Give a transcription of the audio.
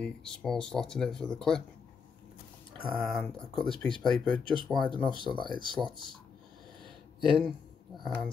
Small slot in it for the clip, and I've cut this piece of paper just wide enough so that it slots in and